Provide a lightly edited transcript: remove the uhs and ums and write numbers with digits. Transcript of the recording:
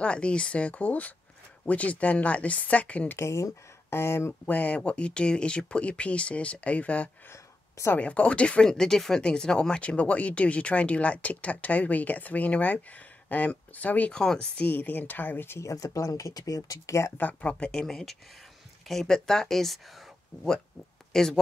Like these circles, which is then like the second game, where what you do is you put your pieces over. Sorry, I've got all the different things, they're not all matching, but what you do is you try and do like tic-tac-toe where you get three in a row. Sorry you can't see the entirety of the blanket to be able to get that proper image. Okay, but that is what